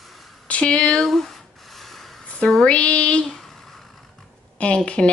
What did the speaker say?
2, 3, and connect.